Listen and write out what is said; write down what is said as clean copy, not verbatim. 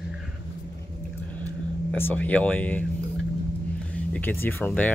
That's so hilly. You can see from there.